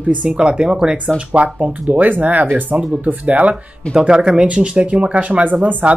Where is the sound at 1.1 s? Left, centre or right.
Right.